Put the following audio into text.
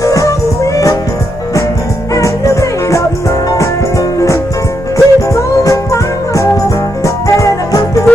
And you made up mine. Keep going forward and.